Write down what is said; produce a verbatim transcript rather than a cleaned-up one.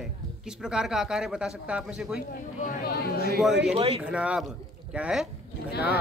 किस प्रकार का आकार है बता सकता है आप में से कोई? क्यूबॉइड यानी कि घनाभ। क्या है? घनाभ।